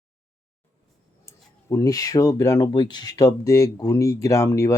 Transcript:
1992 খ্রিস্টাব্দে গুণী গ্রাম নিবাসী।